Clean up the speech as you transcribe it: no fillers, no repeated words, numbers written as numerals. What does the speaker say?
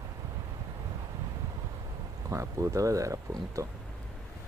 Come potete vedere appunto.